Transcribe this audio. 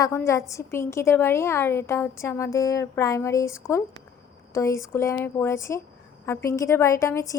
এখন যাচ্ছি পিঙ্কিদের বাড়ি, আর এটা হচ্ছে আমাদের প্রাইমারি স্কুল। তো এই স্কুলে আমি পড়েছি। আর পিঙ্কিদের বাড়িটা আমি